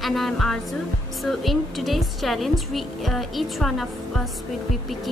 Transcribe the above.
And I'm Arzu. So in today's challenge, we each one of us will be picking